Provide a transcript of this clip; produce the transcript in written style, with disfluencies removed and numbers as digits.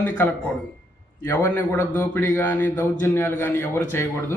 కలగకూడదు. ఎవరిని కూడా దోపిడీ కానీ దౌర్జన్యాలు కానీ ఎవరు చేయకూడదు.